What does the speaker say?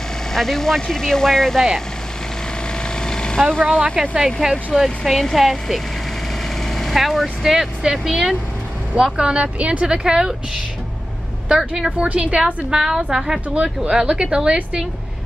I do want you to be aware of that. Overall, like I said, coach looks fantastic. Power step, step in, walk on up into the coach. 13 or 14,000 miles. I'll have to look at the listing.